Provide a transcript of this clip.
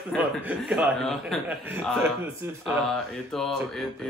No, a je to,